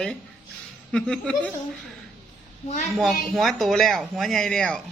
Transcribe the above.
หมวกหัวโตแล้ว หัวใหญ่แล้ว